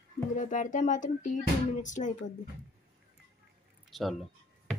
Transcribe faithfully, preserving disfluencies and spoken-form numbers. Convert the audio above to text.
ఇందులో పెడితే మాత్రం టీ టూ మినిట్స్లో అయిపోద్ది. చాలు.